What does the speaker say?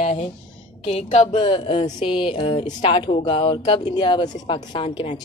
है कि कब से स्टार्ट होगा और कब इंडिया वर्सेस पाकिस्तान के मैच।